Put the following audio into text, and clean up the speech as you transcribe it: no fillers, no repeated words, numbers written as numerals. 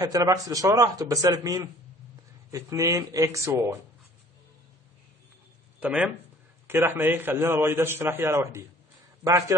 التانية بعكس الإشارة هتبقى سالب مين؟ 2 x y. تمام كده إحنا إيه خلينا ال y dash في ناحية لوحديها. بعد كده.